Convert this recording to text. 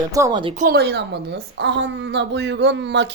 Tamam hadi kolay inanmadınız. Ahanna buyurun.